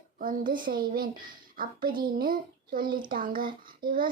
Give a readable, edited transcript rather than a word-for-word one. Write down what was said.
வந்து செய்வேன் அப்படின்னு சொல்லிட்டாங்க.